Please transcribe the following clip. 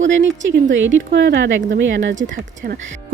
করে নিচ্ছি, কিন্তু এডিট করার আর একদমই এনার্জি থাকছে না।